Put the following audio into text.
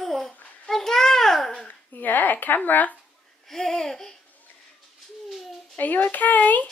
Yeah, camera. Are you okay?